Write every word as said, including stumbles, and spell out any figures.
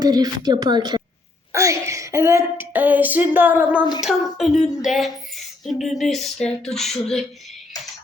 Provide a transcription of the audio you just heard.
Drift yaparken. Ay evet, e, şimdi arabam tam önünde. Önünde dur şurada.